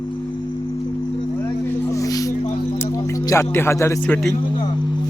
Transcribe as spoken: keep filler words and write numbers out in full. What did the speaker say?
চারটে হাজারের সেটিং।